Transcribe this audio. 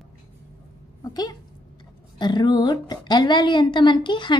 Okay, root L value ఎంత మనకి?